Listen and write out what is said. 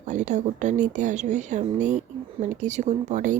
কালী ঠাকুরটা নিতে আসবে সামনেই, মানে কিছুক্ষণ পরেই।